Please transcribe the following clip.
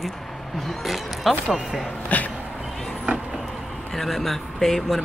I'm so fat. And I'm at my one of